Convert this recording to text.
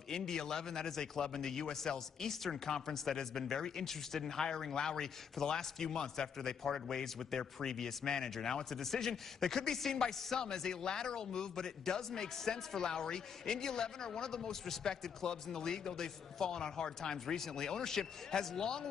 Indy 11, that is a club in the USL's Eastern Conference that has been very interested in hiring Lowry for the last few months after they parted ways with their previous manager. Now, it's a decision that could be seen by some as a lateral move, but it does make sense for Lowry. Indy 11 are one of the most respected clubs in the league, though they've fallen on hard times recently. Ownership has long